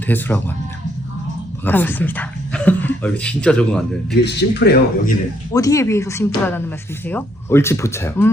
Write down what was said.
태수라고 합니다. 반갑습니다. 반갑습니다. 아, 이거 진짜 적응 안 되네. 이게 심플해요, 여기는. 어디에 비해서 심플하다는 말씀이세요? 을지포차요.